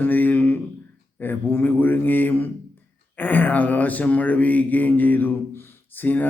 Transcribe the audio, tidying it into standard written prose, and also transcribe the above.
സന്നിധിയിൽ ഭൂമി കുലുങ്ങുകയും ആകാശം മഴ പെയ്യുകയും ചെയ്തു. സീനാ.